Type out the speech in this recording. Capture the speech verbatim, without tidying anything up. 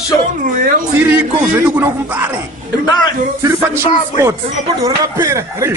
Tiriko zvedu kuno kuMbare, tiri paChillspot. Bhodhoro rapera.